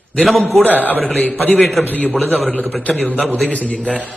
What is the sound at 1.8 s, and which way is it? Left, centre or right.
Speech, left.